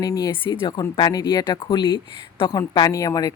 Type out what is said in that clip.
নিয়েছি। যখন পানির ইয়েটা খুলি তখন পানি আমার।